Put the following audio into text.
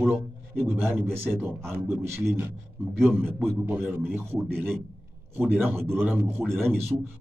Lɔ, egbe be anniversaire tɔn, Ahangbe Micheline, un byɔ́ mɛ kpó e kpíkpɔ́n mi lɛ́ɛ ɖɔ mǐ ní xo ɖɛ nɛ́. Xo ɖɛ ná hwɛndo lɔ ná mi, xo ɖɛ ná nyɛsú.